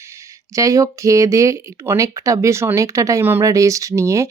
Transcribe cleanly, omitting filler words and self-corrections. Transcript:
যাই হোক, খেয়ে দিয়ে অনেকটা, বেশ অনেকটা টাইম আমরা রেস্ট নিয়ে।